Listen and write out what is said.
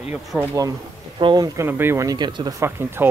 Your problem. The problem's going to be when you get to the fucking top.